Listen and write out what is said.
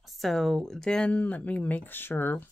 So then let me make sure.